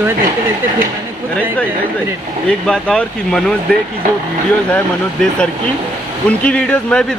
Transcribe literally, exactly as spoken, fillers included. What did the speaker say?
जो है देखते देखते फिर मैंने खुद रईस भाई, रईस भाई, एक बात और कि मनोज दे की जो वीडियोस है, मनोज दे सर की, उनकी वीडियोस मैं भी।